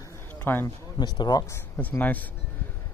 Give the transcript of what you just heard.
Try and miss the rocks. There's a nice